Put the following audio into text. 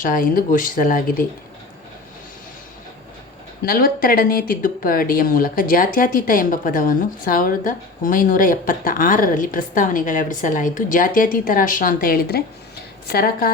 ಎಂದು ಘೋಷಿಸಲಾಗಿದೆ. 42ನೇ ತಿದ್ದುಪಡಿಯ ಮೂಲಕ ಜಾತ್ಯತೀತ ಎಂಬ ಪದವನ್ನು 1976ರಲ್ಲಿ ಪ್ರಸ್ತಾವನೆಗೆ ಅಳವಡಿಸಲಾಯಿತು. ಜಾತ್ಯತೀತ ರಾಷ್ಟ್ರ ಅಂತ ಹೇಳಿದರೆ ಸರಕಾರ.